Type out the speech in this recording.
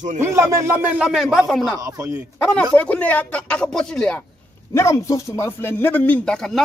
N lamɛn, lamɛn, lamɛn, n b'a faamu na. A fɔ n ye. A bɛna fɔ i ko ne y'a a ka bɔsi le ya. Ne ka muso sumani filɛ, ne bɛ min da kan.